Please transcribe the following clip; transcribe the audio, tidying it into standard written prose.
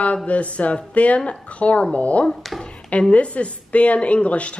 This thin caramel, and this is thin English.